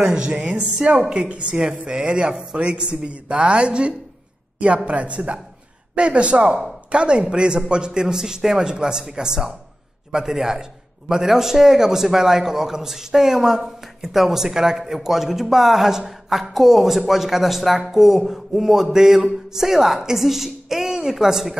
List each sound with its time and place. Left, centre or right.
0.0 s a man's voice: right